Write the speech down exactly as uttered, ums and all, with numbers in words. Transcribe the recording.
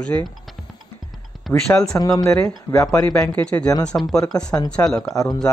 विशाल संगमनेरे, व्यापारी बँकेचे जनसंपर्क संचालक अरुण.